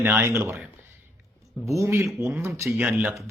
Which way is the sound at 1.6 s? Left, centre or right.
Right.